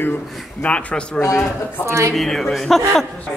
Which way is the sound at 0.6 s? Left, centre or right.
Left.